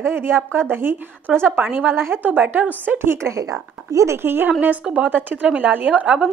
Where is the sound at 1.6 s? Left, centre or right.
Right.